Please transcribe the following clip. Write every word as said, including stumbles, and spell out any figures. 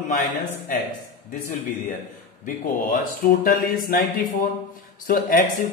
Minus x, this will be there because total is ninety-four. So x.